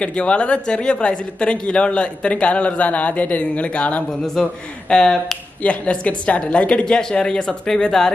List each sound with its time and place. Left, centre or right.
0.0 s a woman's voice: centre